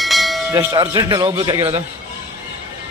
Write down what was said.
Just ಅರ್ಜೆಂಟಲ್ಲಿ ಹೋಗ್ಬೇಕಾಗಿರೋದು.